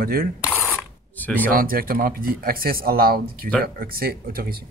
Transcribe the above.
Module. Il C'est ça. Rentre directement puis dit Access allowed, qui veut dire accès autorisé.